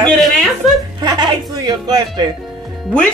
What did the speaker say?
Get it answered? I asked you your question. Which